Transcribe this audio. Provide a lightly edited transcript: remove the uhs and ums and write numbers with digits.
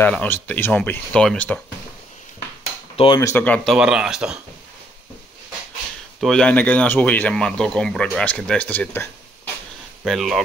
Täällä on sitten isompi toimisto. Toimisto kautta varasto. Tuo jäi näköjään suhisemaan tuo kompura, kun äsken teistä sitten pelloa.